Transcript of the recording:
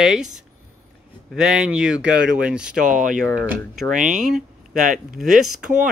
Base. Then you go to install your drain, that this corner.